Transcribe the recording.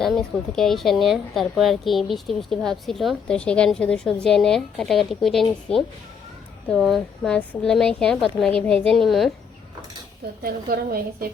আমি স্কুল থেকে এসে নিয়ে তারপর আর কি বৃষ্টি বৃষ্টি ভাবছিল, তো সেখানে শুধু সবজি এনে কাটাকাটি করে নিছি। তো মাছগুলো মাইখা প্রথমে আগে ভেজে নিমু। তো তেল গরম হয়ে গেছে।